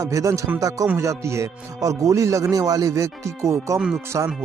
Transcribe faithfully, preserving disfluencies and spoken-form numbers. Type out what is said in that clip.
भेदन क्षमता कम हो जाती है और गोली लगने वाले व्यक्ति को कम नुकसान हो।